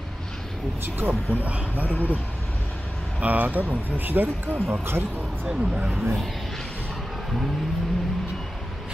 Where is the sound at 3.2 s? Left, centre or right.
Right.